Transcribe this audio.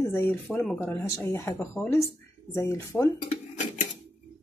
زي الفل، ما جرالهاش اي حاجة خالص، زي الفل.